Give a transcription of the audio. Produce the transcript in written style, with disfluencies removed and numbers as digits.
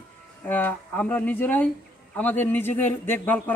আমরা নিজেরাই আমাদের নিজেদের দেখভাল করা।